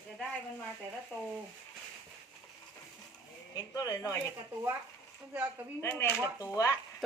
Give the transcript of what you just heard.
จะได้มันมาแต่ละโต เห็นตัวน้อยๆ กับตัวมันจะกระวิ่ง นั่งแรงกับตัว